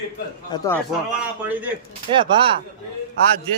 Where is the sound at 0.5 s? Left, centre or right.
Centre.